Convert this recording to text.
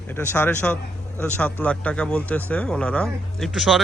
এটা 7.5 লাখ টাকা বলতেছে ওনারা। একটু সরে।